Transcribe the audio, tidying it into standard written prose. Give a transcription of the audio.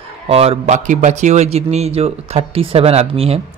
और बाकी बचे हुए जितनी जो 37 आदमी हैं।